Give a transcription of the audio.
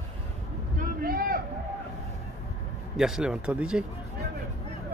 ¿Ya se levantó DJ?